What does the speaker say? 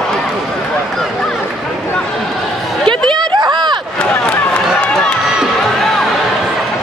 Get the underhook!